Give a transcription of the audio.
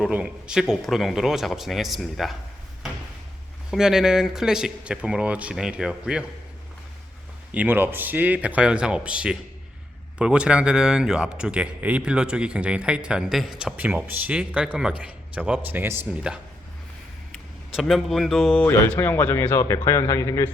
15% 농도로 작업 진행했습니다. 후면에는 클래식 제품으로 진행이 되었고요. 이물 없이 백화 현상 없이 볼보 차량들은 요 앞쪽에 A pillar 쪽이 굉장히 타이트한데 접힘 없이 깔끔하게 작업 진행했습니다. 전면 부분도 열 성형 과정에서 백화 현상이 생길 수